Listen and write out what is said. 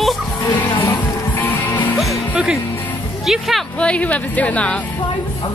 Okay. You can't play whoever's doing that.